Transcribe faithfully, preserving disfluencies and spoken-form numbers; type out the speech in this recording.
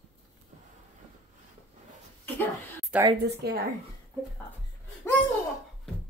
Starting to scare.